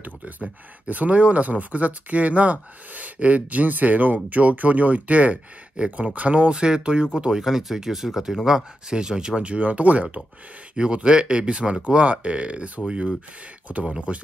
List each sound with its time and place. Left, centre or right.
0.8 s speech: right
6.5 s speech: right